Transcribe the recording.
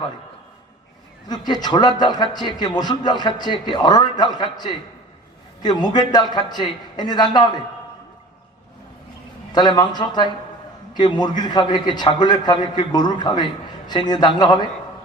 পারে, কিন্তু কে ছোলার ডাল খাচ্ছে, কে মসুর ডাল খাচ্ছে, কে অড়হরের ডাল খাচ্ছে, কে মুগের ডাল খাচ্ছে, এ নিয়ে দাঙ্গা হবে? তাহলে মাংস তাই, কে মুরগির খাবে, কে ছাগলের খাবে, কে গরুর খাবে, সে নিয়ে দাঙ্গা হবে?